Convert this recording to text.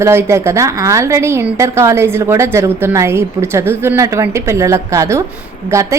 మొదలవుతాయి కదా. Already inter కాలేజీలు కూడా జరుగుతున్నాయి. ఇప్పుడు చదువుతున్నటువంటి పిల్లలకు కాదు, గత